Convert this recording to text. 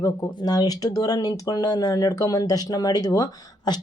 ನಾವು ಎಷ್ಟು ದೂರ ನಿಂತ್ಕೊಂಡು ನಡ್ಕೊಂಬಂದು ದರ್ಶನ ಮಾಡಿದ್ವೋ ಅಷ್ಟು.